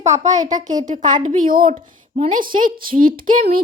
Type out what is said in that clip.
পাপা এটা কেটে কাটবি ওঠ, মানে সেই ছিটকে।